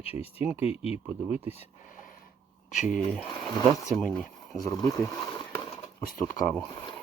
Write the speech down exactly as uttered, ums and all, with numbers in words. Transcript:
Стінки і подивитись, чи вдасться мені зробити ось тут каву.